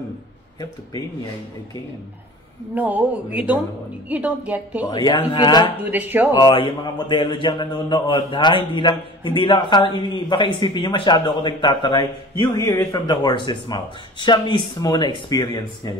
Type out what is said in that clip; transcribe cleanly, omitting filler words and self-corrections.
You have to pay me. I came. No, you don't. Ganon. You don't get paid Oh, ayan, ha? if you don't do the show. Oh, yung mga modelo diyang nanonood, ha? Hindi lang, baka isipin niyo masyado ako nagtataray. You hear it from the horse's mouth. Siya mismo na experience niya.